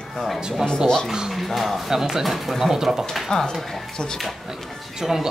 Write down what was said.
召喚向こうは。あ、モンスターじゃない。これ魔法トラッパー。ああ、そうか。そっちか。はい。召喚向こう。